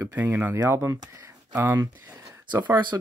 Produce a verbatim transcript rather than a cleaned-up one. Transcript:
Opinion on the album. Um, so far so